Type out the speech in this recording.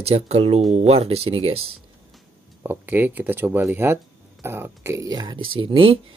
Keluar di sini guys. Oke, kita coba lihat. Oke ya, di sini.